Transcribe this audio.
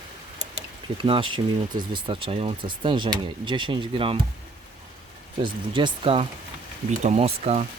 15 minut jest wystarczające. Stężenie 10 gram. To jest 20 bitomoska.